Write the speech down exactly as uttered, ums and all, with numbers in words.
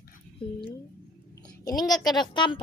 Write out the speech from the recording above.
Hmm. Ini nggak kerekam.